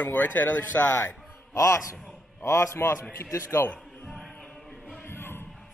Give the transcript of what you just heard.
We'll go right to that other side. Awesome. Awesome, awesome. Keep this going.